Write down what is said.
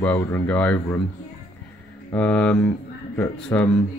Welder and go over them. But